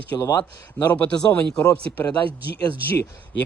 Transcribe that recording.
кВт на роботизованій коробці передач DSG.